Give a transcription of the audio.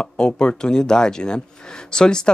oportunidade, né? Solicitação.